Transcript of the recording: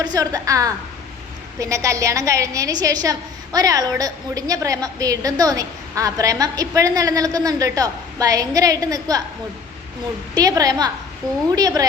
കുറിച്ച് ഓർത്ത്. പിന്നെ കല്യാണം കഴിഞ്ഞതിന് ശേഷം ഒരാളോട് മുടിഞ്ഞ പ്രേമം വീണ്ടും തോന്നി. ആ പ്രേമം ഇപ്പോഴും നിലനിൽക്കുന്നുണ്ട് കേട്ടോ. ഭയങ്കരമായിട്ട് നിൽക്കുക. മുട്ടിയ പ്രേമ, കൂടിയ പ്രേമം.